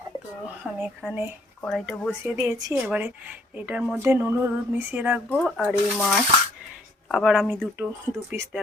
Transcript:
তো আমি এখানে কড়াইটা বসিয়ে দিয়েছি। এবারে এটার মধ্যে নুন হলুদ মিশিয়ে রাখবো। আর এই মাছ আবার আমি দু পিস।